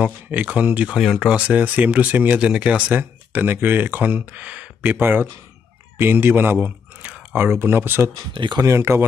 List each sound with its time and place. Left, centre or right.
0.0 s speech: right
0.8 s speech: centre
1.3 s speech: centre
2.3 s speech: centre
3.0 s speech: right